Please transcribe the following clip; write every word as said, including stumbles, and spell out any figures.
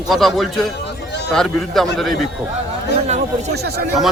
কথা বলছে, তার বিরুদ্ধে আমাদের এই বিক্ষোভ। আমার।